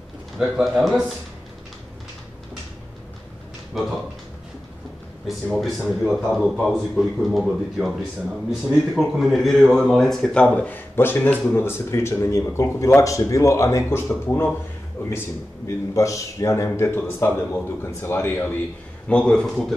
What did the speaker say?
Dakle, evo nas. Gotovo. Mislim, obrisana je bila tabla u pauzi koliko je mogla biti obrisana. Mislim, vidite koliko me nerviraju ove malenske table. Baš je nezgodno da se priča na njima. Koliko bi lakše bilo, a ne košta puno. Mislim, baš ja nemam gde to da stavljam ovde u kancelariji, ali mogao je fakultet.